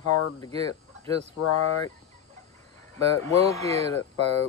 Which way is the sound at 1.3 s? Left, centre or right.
Left.